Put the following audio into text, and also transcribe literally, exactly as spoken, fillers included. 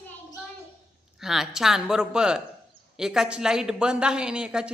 हां, छान, बरोबर. एकाची लाईट बंद आहे आणि एकाची.